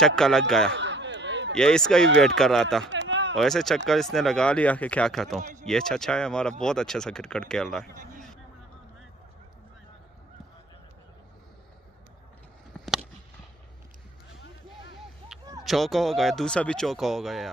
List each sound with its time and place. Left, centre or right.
0.0 s speech: centre
0.7 s a sound: right
1.6 s speech: centre
2.9 s a sound: right
3.3 s speech: centre
5.4 s speech: right
5.7 s speech: centre
7.8 s a man's voice: right
12.7 s a sound: centre
15.6 s speech: centre